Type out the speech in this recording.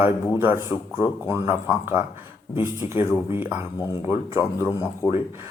বুধ আর শুক্র, কন্যা ফাঁকা, বৃশ্চিকে রবি আর মঙ্গল, চন্দ্র মকরে।